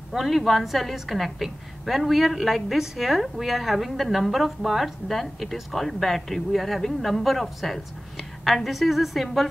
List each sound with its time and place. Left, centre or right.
0.1 s a woman's voice: centre